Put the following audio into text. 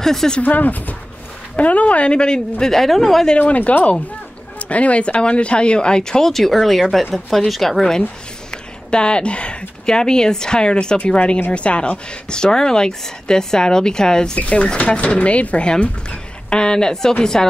This is rough. I don't know why anybody, I don't know why they don't want to go. Anyways, I wanted to tell you, I told you earlier, but the footage got ruined, that Gabby is tired of Sophie riding in her saddle. Storm likes this saddle because it was custom made for him, and Sophie's saddle.